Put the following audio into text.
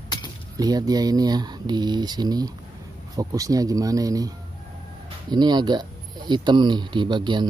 Lihat ya ini ya, di sini fokusnya gimana ini. Ini agak hitam nih di bagian.